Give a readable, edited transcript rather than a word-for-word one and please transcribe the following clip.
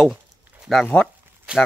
Đang hot.